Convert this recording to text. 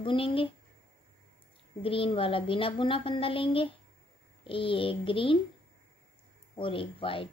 बुनेंगे। ग्रीन वाला बिना बुना फंदा लेंगे, ये एक ग्रीन और एक वाइट।